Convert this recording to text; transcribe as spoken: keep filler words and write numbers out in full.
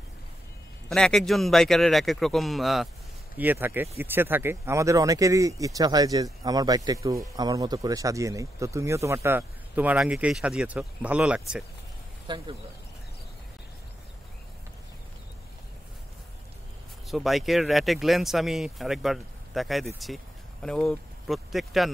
মানে এক একজন বাইকারের এক এক রকম ইয়ে থাকে, ইচ্ছে থাকে। আমাদের অনেকেরই ইচ্ছা হয় যে আমার বাইকটা একটু আমার মতো করে সাজিয়ে নেই। তো তুমিও তোমারটা তোমার আঙ্গিকেই সাজিয়েছো, ভালো লাগছে। Thank you ভাই। সো বাইকের at a glance আমি আরেকবার দেখাই দিচ্ছি, মানে ও প্রত্যেকটা।